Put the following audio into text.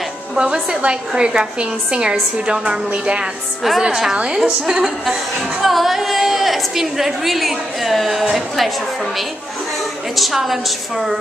What was it like choreographing singers who don't normally dance? Was it a challenge? Well, it's been really a pleasure for me, a challenge for